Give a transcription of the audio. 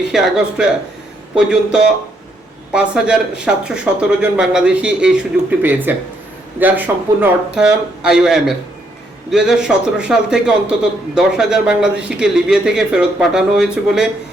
20শে August পর্যন্ত ৫,৭১৭ জন বাংলাদেশি এই সুযোগটি পেয়েছেন, যার সম্পূর্ণ অর্থায়ন আইওএম এর। 2017 সাল থেকে অন্তত 10,000 বাংলাদেশিকে লিবিয়া থেকে ফেরত পাঠানো হয়েছে বলে।